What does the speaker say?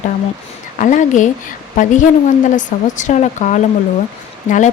అలాగే 1500 సంవత్సరాల కాలములో.